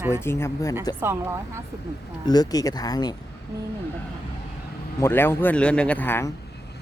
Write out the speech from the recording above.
สวยจริงครับเพื่อน 250เหมือนกัน เหลือกี่กระถางนี่ มีหนึ่งกระถาง หมดแล้วเพื่อนเหลือหนึ่งกระถาง